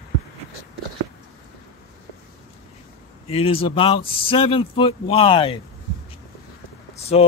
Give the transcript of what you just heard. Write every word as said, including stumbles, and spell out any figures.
It is about seven foot wide. So.